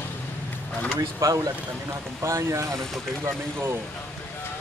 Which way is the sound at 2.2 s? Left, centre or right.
Right.